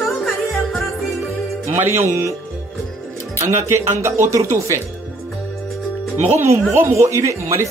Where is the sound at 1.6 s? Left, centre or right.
Right.